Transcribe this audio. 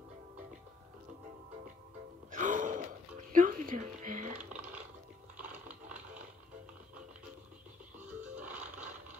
No,